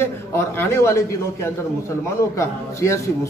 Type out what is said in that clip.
और आने वाले दिनों के अंदर मुसलमानों का सियासी।